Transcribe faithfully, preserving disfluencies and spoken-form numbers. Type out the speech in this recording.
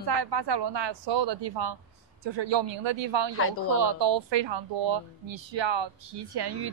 在巴塞罗那所有的地方，就是有名的地方，游客都非常多，你需要提前预。